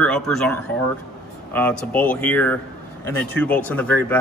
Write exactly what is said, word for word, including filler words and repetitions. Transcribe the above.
Uppers aren't hard. Uh, it's a bolt here and then two bolts in the very back.